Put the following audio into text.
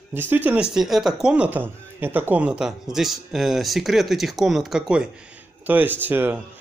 В действительности эта комната, здесь секрет этих комнат какой? То есть.